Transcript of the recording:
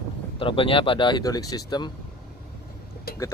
Trouble-nya pada hydraulic system.